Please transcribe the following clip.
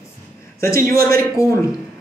Sachin, you are very cool.